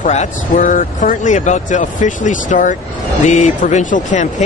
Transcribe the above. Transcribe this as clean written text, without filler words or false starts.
Democrats. We're currently about to officially start the provincial campaign.